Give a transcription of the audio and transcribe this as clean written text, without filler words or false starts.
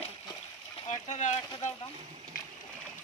আরেকটা দাও, আরেকটা দাও দাম।